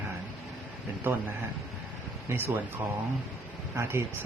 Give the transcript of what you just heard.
หารเป็นต้นนะฮะ ในส่วนของ RT